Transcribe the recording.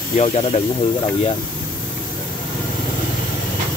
Vô cho nó đừng có hư cái đầu dên.